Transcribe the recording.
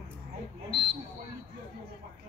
Ɔmo sukuufoɔ ne players bi ɔmo.